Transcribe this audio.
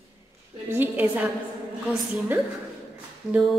Y esa cocina, no.